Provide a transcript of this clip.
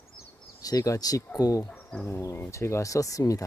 제가 짓고 제가 썼습니다.